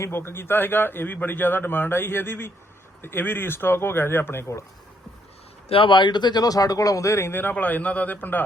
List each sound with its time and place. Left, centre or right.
0.0 s a man's voice: left
6.0 s speech: left
7.5 s a man's voice: left